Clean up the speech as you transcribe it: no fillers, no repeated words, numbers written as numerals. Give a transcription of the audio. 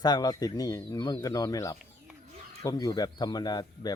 สร้างเราติดหนี้มันก็นอนไม่หลับ ผมอยู่แบบธรรมดาแบบ